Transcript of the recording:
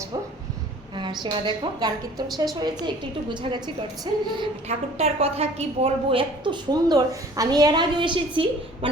আসবো। আর সীমা দেখো গান কীর্তন শেষ হয়েছে, একটু একটু গুছাগাছি করছে। ঠাকুরটার কথা কি বলবো, এত সুন্দর। আমি এর আগেও এসেছি, মানে।